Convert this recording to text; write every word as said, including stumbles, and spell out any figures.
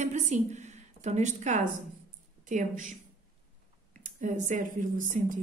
Sempre assim. Então, neste caso, temos zero vírgula cento e